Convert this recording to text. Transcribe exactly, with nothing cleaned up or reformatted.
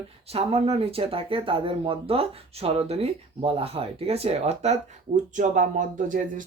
সামান্য নিচে থাকে তাদের মধ্য স্বরধ্বনি বলা হয়, ঠিক আছে? অর্থাৎ উচ্চ বা মধ্য যে জিনিস।